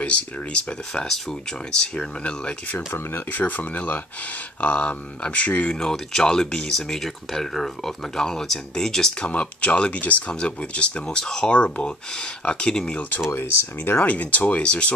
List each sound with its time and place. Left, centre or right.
0.0 s speech: left
2.9 s speech: left
5.8 s speech: centre
9.3 s speech: left
10.4 s speech: left
13.3 s speech: left
13.9 s speech: left